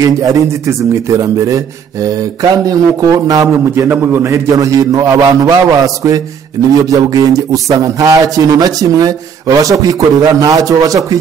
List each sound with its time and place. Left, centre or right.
0.0 s speech: right
3.9 s a man's voice: right
4.3 s a man's voice: right